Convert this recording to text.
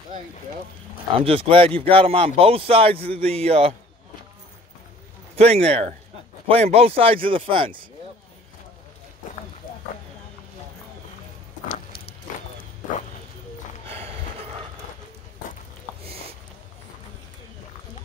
Thanks, yep. I'm just glad you've got them on both sides of the thing there. Playing both sides of the fence. Yep.